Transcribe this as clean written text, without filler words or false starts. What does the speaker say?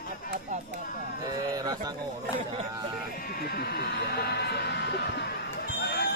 Rasa ngono ya.